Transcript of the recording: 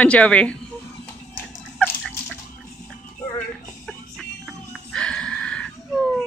Jovi. All right.